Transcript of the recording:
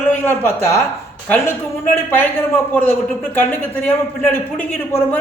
நல்லவங்களான்னு பார்த்தா கண்ணுக்கு முன்னாடி பயங்கரமாக போகிறத விட்டுவிட்டு கண்ணுக்கு தெரியாமல் பின்னாடி பிடுங்கிட்டு போகிற மாதிரி.